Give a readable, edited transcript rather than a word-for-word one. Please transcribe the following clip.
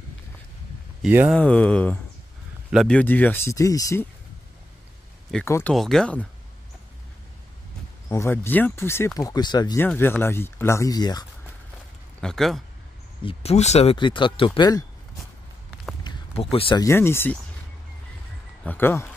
Il y a la biodiversité ici. Et quand on regarde, on va bien pousser pour que ça vienne vers la rivière. D'accord? Il pousse avec les tractopelles pour que ça vienne ici. D'accord?